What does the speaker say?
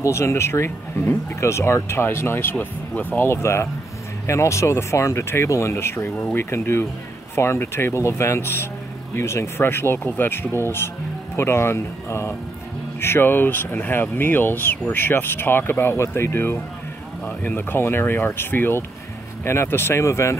Industry, because art ties nice with all of that, and also the farm-to-table industry, where we can do farm-to-table events using fresh local vegetables, put on shows and have meals where chefs talk about what they do in the culinary arts field, and at the same event.